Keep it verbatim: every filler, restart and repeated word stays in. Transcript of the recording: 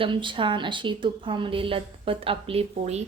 एकदम छान अशी तुपामध्ये लथपथ आपली पोळी.